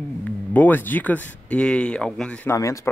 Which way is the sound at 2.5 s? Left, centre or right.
Left.